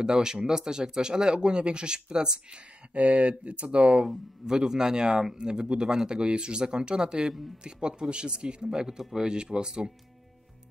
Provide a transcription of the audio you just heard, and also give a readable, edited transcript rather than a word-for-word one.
Dało się dostać jak coś, ale ogólnie większość prac co do wyrównania, wybudowania tego jest już zakończona, tych podpór wszystkich, no bo jakby to powiedzieć, po prostu.